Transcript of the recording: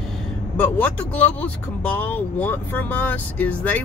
But what the globalist cabal want from us is they